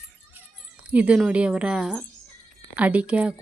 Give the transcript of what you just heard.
ಇದು ನೋಡಿ ಅವರ ಅಡಿಕೆ.